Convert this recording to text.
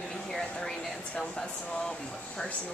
To be here at the Raindance Film Festival personally.